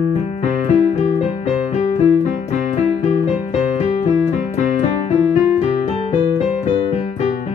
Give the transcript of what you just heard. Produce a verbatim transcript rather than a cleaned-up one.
(no speech)